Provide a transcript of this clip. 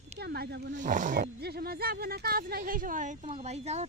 কেমন যাবো না, যে সময় যাবো না কাজ নাই সেই সময় তোমাকে বাড়ি যাওয়া।